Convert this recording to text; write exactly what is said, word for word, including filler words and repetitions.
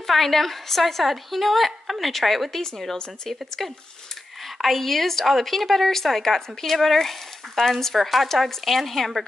Find them. So I said, you know what? I'm gonna try it with these noodles and see if it's good. I used all the peanut butter, so I got some peanut butter buns for hot dogs and hamburgers.